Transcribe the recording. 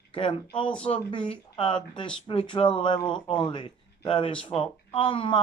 Can also be at the spiritual level only, that is for.